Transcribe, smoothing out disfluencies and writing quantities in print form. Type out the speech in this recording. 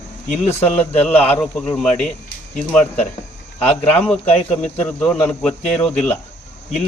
ಇಲ್ಲಿ ಸಲ್ಲದ್ದೆಲ್ಲ ಆರೋಪಗಳು ಮಾಡಿ ಇದು ಮಾಡ್ತಾರೆ. ಆ ಗ್ರಾಮ ಕಾಯಕ ಮಿತ್ರರದ್ದು ನನಗೆ ಗೊತ್ತೇ ಇರೋದಿಲ್ಲ. ಇಲ್ಲಿ.